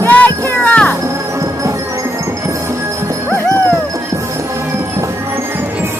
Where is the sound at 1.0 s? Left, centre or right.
Right.